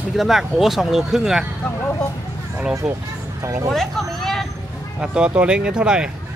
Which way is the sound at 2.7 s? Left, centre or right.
Right.